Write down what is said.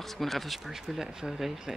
Ik moet nog even een paar spullen even regelen.